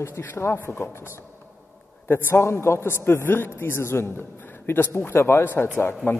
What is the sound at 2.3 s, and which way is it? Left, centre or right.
A man's voice, left.